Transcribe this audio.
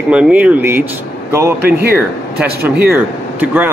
My meter leads go up in here, test from here to ground.